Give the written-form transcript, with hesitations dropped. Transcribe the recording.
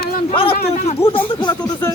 মারাত্মক একটি দুর্দান্ত খেলা চলতেছে।